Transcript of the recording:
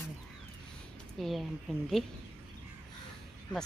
ये है भिंडी। बस।